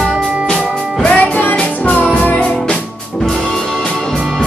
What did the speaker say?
For breaking his heart.